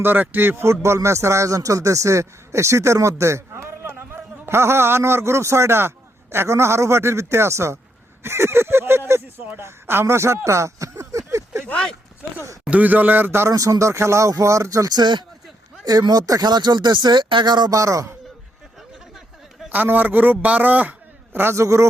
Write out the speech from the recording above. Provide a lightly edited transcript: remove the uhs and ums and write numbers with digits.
সুন্দর একটি ফুটবল ম্যাচের আয়োজন চলতেছে এই শীতের মধ্যে। হ্যাঁ হ্যাঁ, আনোয়ার গ্রুপ 6টা, এখনো হারুপাটির ভিত্তে আছো, আমরা 7টা। দুই দলের দারুণ সুন্দর খেলা উপহার চলছে। এই মুহূর্তে খেলা চলতেছে 11-12, আনোয়ার গ্রুপ 12, রাজু গ্রুপ।